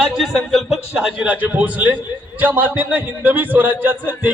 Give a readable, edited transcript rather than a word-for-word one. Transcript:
राज्य संकल्पक शहाजीराजे भोसले, ज्या मातेनं हिंदवी स्वराज्याचं.